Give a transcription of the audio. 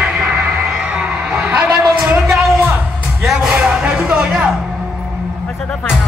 Hai tay mọi người lên cao không ạ? Yeah, mọi người làm theo chúng tôi nhá. Có setup hay không?